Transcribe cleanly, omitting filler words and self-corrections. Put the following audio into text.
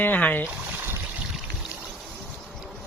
ให้